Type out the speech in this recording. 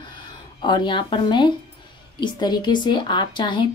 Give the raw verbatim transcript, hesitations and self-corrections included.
और यहाँ पर मैं इस तरीके से आप चाहें।